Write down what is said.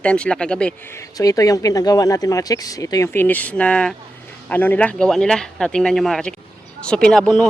Time sila kagabi. So ito yung pinagawa natin, mga chicks. Ito yung finish na ano nila, gawa nila. Tingnan nyo, mga chicks. So pinabunuhan.